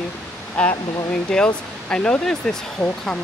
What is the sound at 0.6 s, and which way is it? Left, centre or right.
Speech, centre.